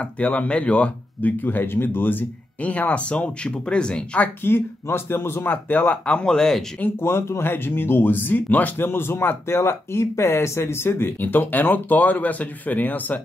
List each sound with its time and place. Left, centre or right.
0.0 s speech: left
1.4 s speech: left
4.4 s speech: left
6.0 s speech: centre
7.0 s speech: left
8.8 s speech: left
9.6 s speech: left